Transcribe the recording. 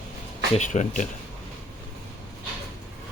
রেস্টুরেন্টের।